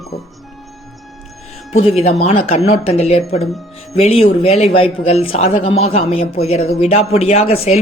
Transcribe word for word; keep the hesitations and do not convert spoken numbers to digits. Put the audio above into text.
புதுவிதமான கண்ணோட்டங்கள் ஏற்படும். வெளியூர் வேலை வாய்ப்புகள் சாதகமாக அமையப் போகிறது. விடாப்படியாக செயல்.